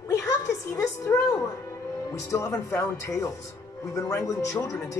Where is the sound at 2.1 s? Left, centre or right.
Left.